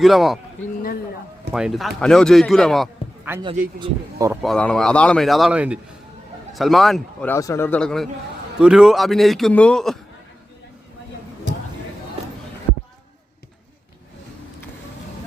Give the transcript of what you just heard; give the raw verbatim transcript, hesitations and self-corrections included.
ജയിക്കൂലാമോ? Mind അനോ ജയിക്കൂലാമോ? ഉറപ്പ്. അതാണ് അതാണ് മൈൻഡ്, അതാണ് മൈൻഡ്. സൽമാൻ ഒരാവശ്യം നടക്കണ്. തുരു അഭിനയിക്കുന്നു.